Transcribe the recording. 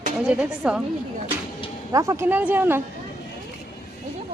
ওই যে দেখছো, রাফা কিনারে যেও না।